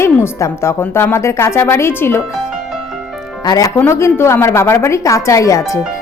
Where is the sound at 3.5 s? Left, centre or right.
Left.